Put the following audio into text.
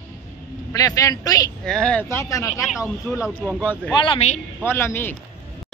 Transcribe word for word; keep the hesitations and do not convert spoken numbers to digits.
Pleasant. Eh, sasa nataka Umsula utuongoze. Follow me. Follow me.